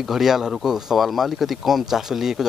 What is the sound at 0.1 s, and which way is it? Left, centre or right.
Speech, centre.